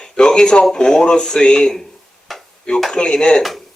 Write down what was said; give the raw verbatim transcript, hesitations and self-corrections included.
여기서 보어로 쓰인 요 clean은.